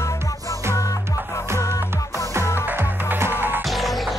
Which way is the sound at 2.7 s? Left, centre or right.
Right.